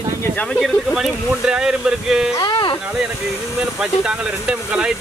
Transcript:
நீங்க சமைக்கிறதுக்கு மணி 3,000 இருக்கு. அதனால எனக்கு இனிமேல் பசி தாங்கல, 2:45 ஆயிடுச்சு.